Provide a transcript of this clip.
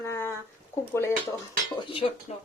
খুব গলে যেত, ওই জন্য।